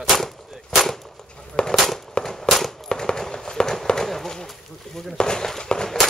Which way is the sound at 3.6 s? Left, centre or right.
Centre.